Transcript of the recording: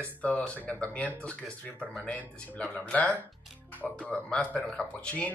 Estos encantamientos que destruyen permanentes y bla bla bla. Otro más, pero en japochín.